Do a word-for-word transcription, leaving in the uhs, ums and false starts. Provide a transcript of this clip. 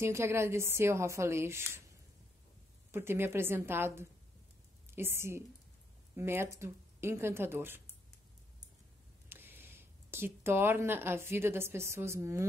Tenho que agradecer ao Rafa Aleixo por ter me apresentado esse método encantador que torna a vida das pessoas muito.